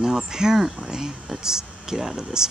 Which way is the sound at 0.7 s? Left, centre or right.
Right.